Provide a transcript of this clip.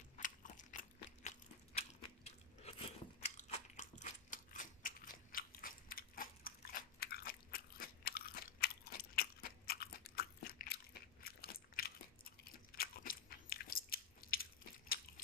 (no speech)